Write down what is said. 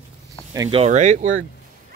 And go right where